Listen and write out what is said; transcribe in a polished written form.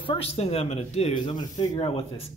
First thing that I'm going to do is I'm going to figure out what this